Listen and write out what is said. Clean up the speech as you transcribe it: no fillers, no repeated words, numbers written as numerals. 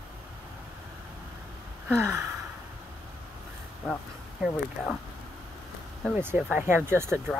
Well, here we go. Let me see if I have just a dry.